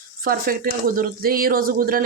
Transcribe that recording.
పర్ఫెక్ట్గా కుదురుతుంది. ఈ రోజు కుదరలేదు.